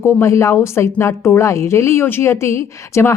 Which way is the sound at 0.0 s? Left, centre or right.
Left.